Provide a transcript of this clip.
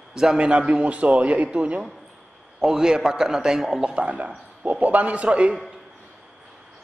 Zame Nabi Musa, iaitunyo ore pakat nok tengok Allah Taala. Puok-puok Bani Israel.